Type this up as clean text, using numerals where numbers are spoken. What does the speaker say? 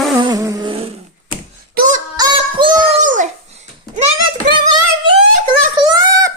Тут акули! Не відкривай вікна, хлоп!